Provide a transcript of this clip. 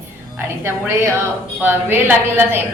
आणि त्यामुळे वेळ लागलेला नाही.